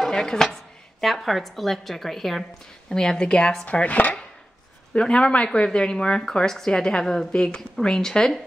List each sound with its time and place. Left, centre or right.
0.0 s a woman's voice: centre
3.6 s chopping: left
4.9 s speech: centre